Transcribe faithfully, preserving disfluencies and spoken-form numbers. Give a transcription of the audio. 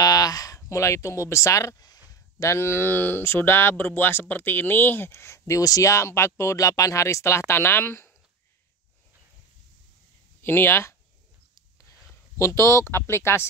Mulai tumbuh besar dan sudah berbuah seperti ini di usia empat puluh delapan hari setelah tanam. Ini ya. Untuk aplikasi.